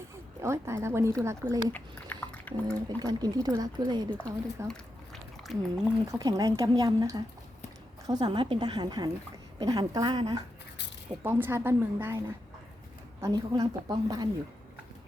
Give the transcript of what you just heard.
โอ๊ยตายแล้ววันนี้ทุลักทุเล เออเป็นการกินที่ทุลักทุเลดูเขาดูเขา เขาแข็งแรงกำยำนะคะ เขาสามารถเป็นทหารหัน เป็นทหารกล้านะ ปกป้องชาติบ้านเมืองได้นะ ตอนนี้เขากำลังปกป้องบ้านอยู่